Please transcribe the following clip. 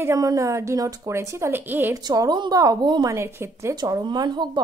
যেমন ডিনোট করেছি, তাহলে এর চরম বা অবহমানের ক্ষেত্রে, চরম মান হোক বা